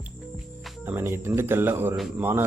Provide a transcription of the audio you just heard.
நம்ம இன்றைக்கி திண்டுக்கல்லில் ஒரு மாநகர.